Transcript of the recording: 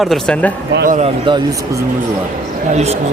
Vardır sende. Var abi, daha 100 kuzumuz var. Ha, 100 kuzu.